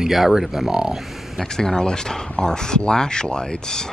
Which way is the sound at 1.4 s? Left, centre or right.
Centre.